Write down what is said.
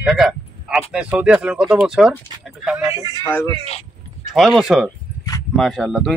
কাকা, আপনি সৌদি আসলেন কত বছর? একটু সামনে আসুন। 6 বছর। 6 বছর, মাশাআল্লাহ।